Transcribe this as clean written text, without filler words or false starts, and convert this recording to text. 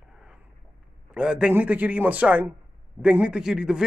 Denk niet dat jullie iemand zijn. Denk niet dat jullie de